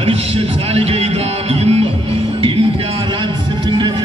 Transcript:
മനുഷ്യജാലിക ഇതാ ഇന്ന് ഇന്ത്യ രാജ്യത്തിന്റെ.